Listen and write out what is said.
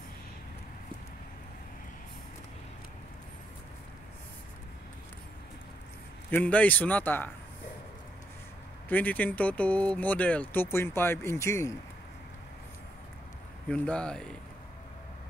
Hyundai Sonata 2010 model, 2.5 engine. Hyundai.